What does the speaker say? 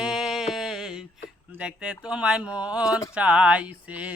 দেখতে তোমায় মন চাইছে।